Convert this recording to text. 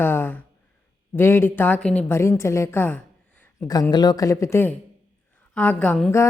వేడి తాకిని భరించలేక గంగలో కలిపితే ఆ గంగా.